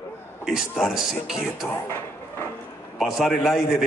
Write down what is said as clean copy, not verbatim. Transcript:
Estarse quieto. Pasar el aire de